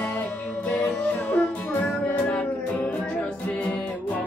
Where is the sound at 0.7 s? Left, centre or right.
Left.